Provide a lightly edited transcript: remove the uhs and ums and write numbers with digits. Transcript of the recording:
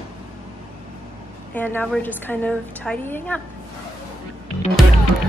And now we're just kind of tidying up.